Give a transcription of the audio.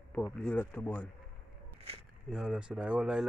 Put up the light to boil. Yeah, so that all I.